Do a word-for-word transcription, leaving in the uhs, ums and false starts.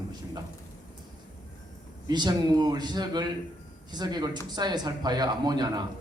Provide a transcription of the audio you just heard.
것입니다. 미생물 희석을 희석액을 축사에 살포하여 암모니아나.